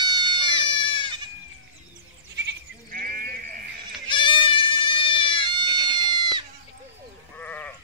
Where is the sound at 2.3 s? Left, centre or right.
Right.